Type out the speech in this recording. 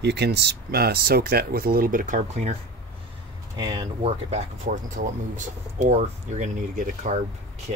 You can soak that with a little bit of carb cleaner and work it back and forth until it moves, or you're going to need to get a carb kit.